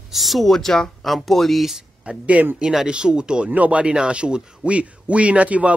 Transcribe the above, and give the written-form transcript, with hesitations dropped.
Soldier and police, and them in the shootout. Nobody now shoot. We not even.